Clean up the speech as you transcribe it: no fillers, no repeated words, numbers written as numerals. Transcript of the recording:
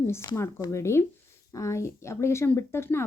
Miss ಮಾಡ್ಕೋಬೇಡಿ. Application ಬಿಟ್ಟ ತಕ್ಷಣ.